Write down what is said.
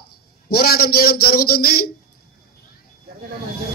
పోరాటం చేయడం జరుగుతుంది.